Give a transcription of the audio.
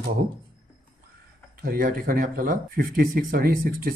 पाहू. तर या ठिकाणी आपल्याला 56 आणि 60.